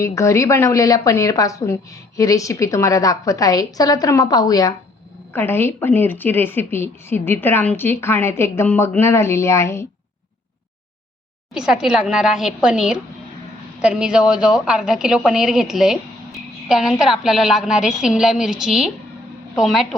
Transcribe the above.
घरी बनवलेल्या पनीरपासून ही रेसिपी तुम्हाला दाखवत आहे. चला तर मग पाहूया कढाई पनीरची रेसिपी. सिद्धी तर आमची खाण्यात एकदम मग्न झालेली आहे. रेसिपीसाठी लागणार आहे पनीर. तर मी जवळजवळ अर्धा किलो पनीर घेतलं आहे. त्यानंतर आपल्याला लागणार आहे सिमला मिरची, टोमॅटो.